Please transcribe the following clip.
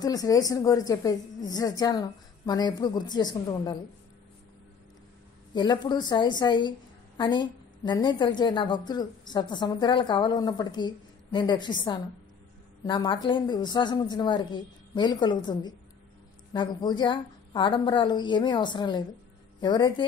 భక్తుల శ్రేయస్సును కోరి చెప్పే సత్యాలను మనం ఎప్పుడూ గుర్తు చేసుకుంటూ ఉండాలి. ఎల్లప్పుడూ సాయి సాయి అని నన్నే తలిచే నా భక్తులు సప్త సముద్రాలు కావాలి ఉన్నప్పటికీ నేను రక్షిస్తాను. నా మాటలందు విశ్వాసం ఉంచిన వారికి మేలు కలుగుతుంది. నాకు పూజ ఆడంబరాలు ఏమీ అవసరం లేదు. ఎవరైతే